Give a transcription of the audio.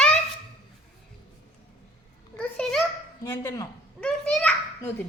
నేను తిన్నాను. నువ్వు తిను.